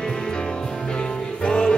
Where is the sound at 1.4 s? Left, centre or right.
Left.